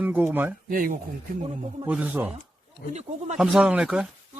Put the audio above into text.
고구마요? 예, 이거 큰 고구마. 어디서? 근데 고구마 함사장내 거야?